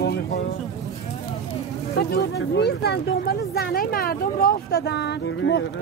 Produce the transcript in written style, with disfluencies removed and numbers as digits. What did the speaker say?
می‌زن دنبال زنای مردم راه افتادن.